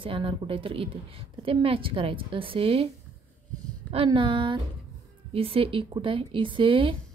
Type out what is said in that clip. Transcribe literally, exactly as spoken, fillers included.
से अनार कुठे आहे? तर इथे. तर ते मॅच करायचं. असे अनार, इसे इक कुठं आहे? इसे.